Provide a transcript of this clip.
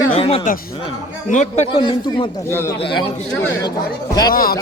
Mintu Kumar Das, notepad কর, মিন্টু কুমার দাস।